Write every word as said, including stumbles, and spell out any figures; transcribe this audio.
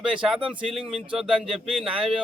యాభై శాతం సీలింగ్ మించొద్దని చెప్పి న్యాయ.